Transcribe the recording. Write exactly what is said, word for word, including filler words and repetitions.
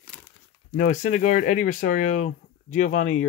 Noah Syndergaard, Eddie Rosario, Giovanni.